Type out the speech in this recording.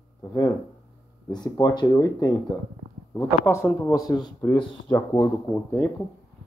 Tá vendo? Esse pote aí é 80. Eu vou estar passando para vocês os preços de acordo com o tempo.